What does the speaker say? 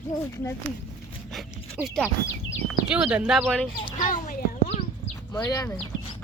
નથી. સ્ટાર્ટ. કેવું ધંધા પાણી? હા, મજા. મજા ને?